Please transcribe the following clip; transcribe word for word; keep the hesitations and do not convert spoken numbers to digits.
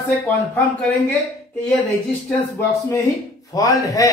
से कंफर्म करेंगे कि ये रेजिस्टेंस बॉक्स में ही फॉल्ट है।